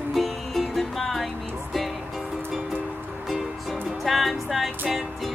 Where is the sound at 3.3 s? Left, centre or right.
Centre.